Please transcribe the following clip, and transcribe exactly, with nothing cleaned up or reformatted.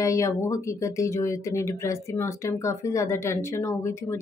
या वो हकीकत थी जो इतनी डिप्रेस थी मैं उस टाइम, काफ़ी ज़्यादा टेंशन हो गई थी मुझे।